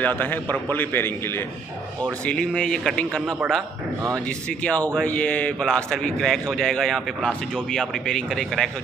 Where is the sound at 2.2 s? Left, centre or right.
Centre.